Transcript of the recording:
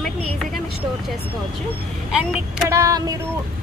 హెల్మెట్ని ఈజీగా మీరు స్టోర్ చేసుకోవచ్చు. అండ్ ఇక్కడ మీరు